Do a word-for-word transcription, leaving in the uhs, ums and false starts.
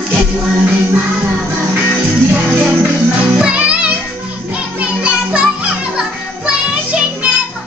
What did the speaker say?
If you wanna be my lover, you gotta get with my friends. It may last forever. Friends should never.